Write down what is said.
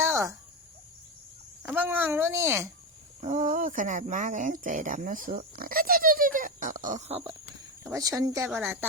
เอาเบิ่งน้องดูนี่ โอ้ ขนาดหมาก็ยังใจดำนะสุ เอาเข้าไป เอาไปชนใจบ่ล่ะ